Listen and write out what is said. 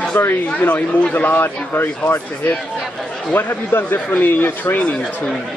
He's very, you know, he moves a lot, he's very hard to hit. What have you done differently in your training to